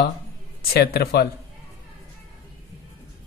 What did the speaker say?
क्षेत्रफल।